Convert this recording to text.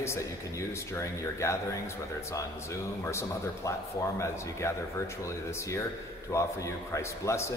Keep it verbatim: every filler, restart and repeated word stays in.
That you can use during your gatherings, whether it's on Zoom or some other platform as you gather virtually this year, to offer you Christ's blessing.